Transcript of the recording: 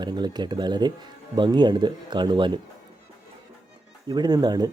മരങ്ങളൊക്കെ ആയിട്ട് വളരെ ഭംഗിയാണിത് കാണുവാൻ. ഇവിടെ നിന്നാണ്.